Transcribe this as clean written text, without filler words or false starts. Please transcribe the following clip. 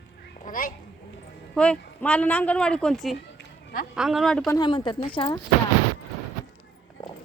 होय, मला ना अंगणवाडी कोणची? अंगणवाडी पण आहे म्हणतात ना शाळा.